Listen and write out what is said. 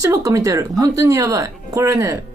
ちばっか見てる。本当にやばい。これね。